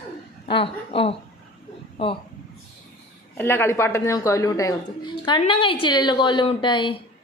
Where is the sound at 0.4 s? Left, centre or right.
Left.